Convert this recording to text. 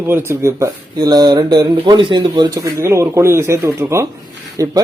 பொரிச்சிருக்கு. இப்போ இதில் ரெண்டு கோழி சேர்ந்து பொரிச்ச குஞ்சுகள் ஒரு கோழியை சேர்த்து விட்டுருக்கோம். இப்போ.